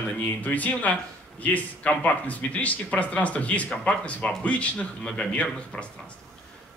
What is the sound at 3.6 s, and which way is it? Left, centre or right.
Speech, centre.